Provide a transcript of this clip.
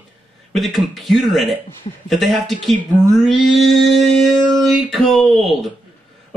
with a computer in it that they have to keep really cold.